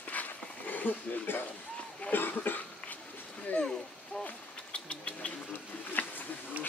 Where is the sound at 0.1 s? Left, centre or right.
Left.